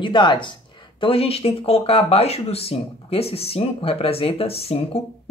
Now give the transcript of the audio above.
Unidades. Então, a gente tem que colocar abaixo do 5, porque esse 5 representa 5